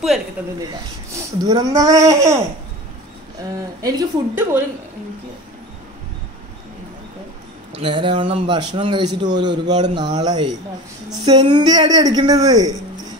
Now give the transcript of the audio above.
കലക്കി തന്നില്ല. ദുരന്തമേ. എനിക്ക് ഫുഡ് പോലും എനിക്ക് നേരെ വണ്ണം ഭക്ഷണം കഴിച്ചിട്ട് പോലും ഒരുപാട് നാളായി. സെന്റി അടി അടിക്കേണ്ടത്.